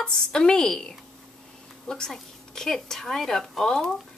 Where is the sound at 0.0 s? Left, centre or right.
Centre.